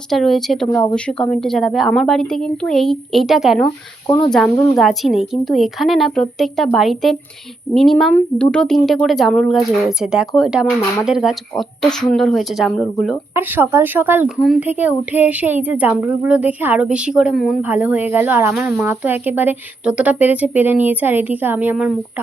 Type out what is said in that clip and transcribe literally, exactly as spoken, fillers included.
রয়েছে তোমরা অবশ্যই কমেন্টে জানাবে। আমার বাড়িতে কিন্তু এই এইটা কেন কোনো জামরুল গাছই নেই, কিন্তু এখানে না প্রত্যেকটা বাড়িতে মিনিমাম দুটো তিনটে করে জামরুল গাছ রয়েছে। দেখো এটা আমার মামাদের গাছ, কত সুন্দর হয়েছে জামরুলগুলো। আর সকাল সকাল ঘুম থেকে উঠে এসে এই যে জামরুলগুলো দেখে আরও বেশি করে মন ভালো হয়ে গেল। আর আমার মা তো একেবারে যতটা পেরেছে পেরে নিয়েছে। আর এদিকে আমি আমার মুখটা।